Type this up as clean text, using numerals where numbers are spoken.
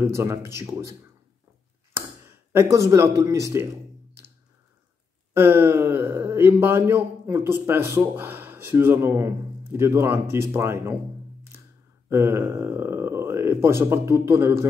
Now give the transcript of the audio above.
Le zone appiccicose. Ecco svelato il mistero. In bagno molto spesso si usano i deodoranti spray, no? E poi soprattutto nelle ultime